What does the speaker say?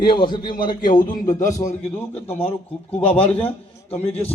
એ વખતે મારે કહેવું હતું ને 10 વખત કીધું કે તમારો ખૂબ ખૂબ આભાર છે. તમે જે.